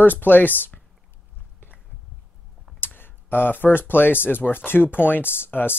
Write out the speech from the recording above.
First place is worth 2 points.